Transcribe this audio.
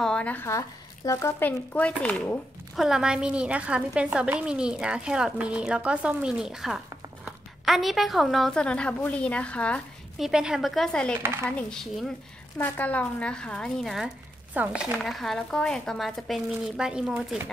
นะคะ แล้วก็เป็นกล้วยจิ๋ว ผลไม้มินินะคะ มีเป็นสตรอเบอรี่มินินะ แครอทมินิ แล้วก็ส้มมินิค่ะ อันนี้เป็นของน้องจากนนทบุรีนะคะ มีเป็นแฮมเบอร์เกอร์ไซส์เล็กนะคะ 1 ชิ้น มาการองนะคะนี่นะ 2 ชิ้นนะคะ แล้วก็อย่างต่อมาจะเป็น mini bun อีโมจิ